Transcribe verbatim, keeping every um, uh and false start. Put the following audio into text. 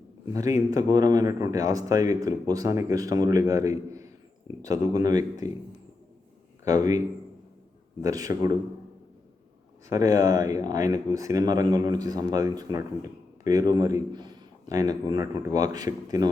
మరి ఇంత ఘోరమైనటువంటి ఆ స్థాయి వ్యక్తులు, పోసాని కృష్ణమురళి గారి చదువుకున్న వ్యక్తి, కవి, దర్శకుడు, సరే ఆయనకు సినిమా రంగంలో నుంచి సంపాదించుకున్నటువంటి పేరు, మరి ఆయనకు ఉన్నటువంటి వాక్శక్తిను.